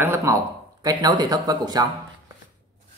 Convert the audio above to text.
Lớp 1, kết nối tri thức với cuộc sống.